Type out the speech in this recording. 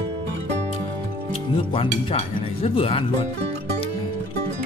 Nước quán bún chả nhà này rất vừa ăn luôn.